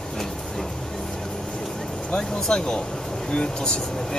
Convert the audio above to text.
バイクの最後、ぐーっと沈めて。